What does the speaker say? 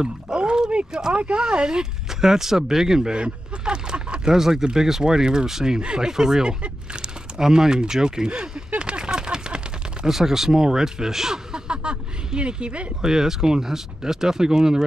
Oh my God. That's a big one, babe. That is like the biggest whiting I've ever seen. Like, for real. I'm not even joking. That's like a small redfish. You gonna keep it? Oh yeah, that's definitely going in the red.